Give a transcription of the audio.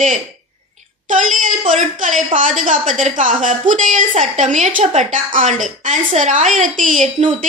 தொல்லியல் பொருட்களை பாதுகாப்பதற்காக புதையல் சட்டம் இயற்றப்பட்ட ஆண்டு? ஆன்சர் 1800.